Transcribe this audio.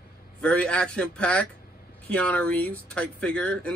Very action-packed Keanu Reeves type figure in